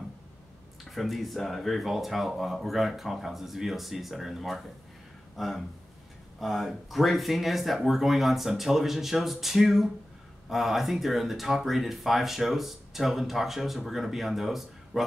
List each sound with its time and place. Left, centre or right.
0.8 s speech: centre